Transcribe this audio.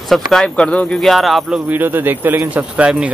Subscribe कर दो, क्योंकि यार आप लोग वीडियो तो देखते हो लेकिन सब्सक्राइब नहीं।